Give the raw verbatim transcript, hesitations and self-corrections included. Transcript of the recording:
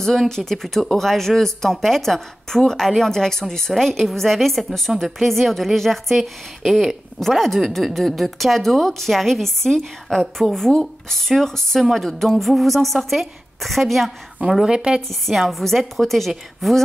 Zone qui était plutôt orageuse, tempête, pour aller en direction du soleil. Et vous avez cette notion de plaisir, de légèreté et voilà, de, de, de, de cadeau qui arrive ici pour vous sur ce mois d'août. Donc vous vous en sortez très bien. On le répète ici, hein, vous êtes protégés. Vous